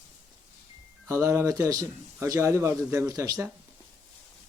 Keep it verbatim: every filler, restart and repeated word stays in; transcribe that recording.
Allah rahmet eylesin. Hacı Ali vardı Demirtaş'ta.